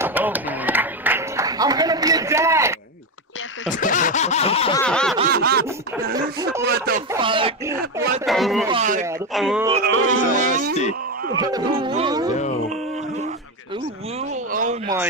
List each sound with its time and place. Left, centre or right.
0.0 s a sound: centre
3.8 s snicker: left
4.8 s snicker: centre
5.2 s snicker: right
6.2 s speech: right
7.2 s speech: centre
8.3 s speech: centre
8.6 s speech: right
9.3 s speech: centre
10.0 s speech: right
10.7 s speech: left
11.3 s speech: centre
14.5 s a sound: right